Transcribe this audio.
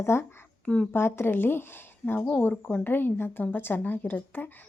ಪಾತ್ರೆಯಲ್ಲಿ ನಾವು ಹುರ್ಕೊಂಡ್ರೆ ಇನ್ನೂ ತುಂಬ ಚೆನ್ನಾಗಿರುತ್ತೆ.